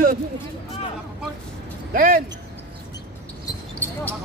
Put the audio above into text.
10.